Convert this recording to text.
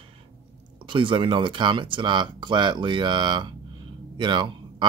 Please let me know in the comments, and I'll gladly, you know,